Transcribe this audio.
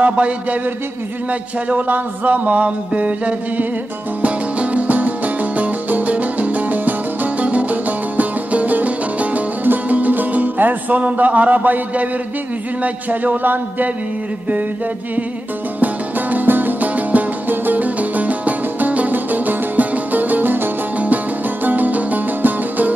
Arabayı devirdi, üzülme Keloğlan zaman böyledir. En sonunda arabayı devirdi, üzülme Keloğlan devir böyledir.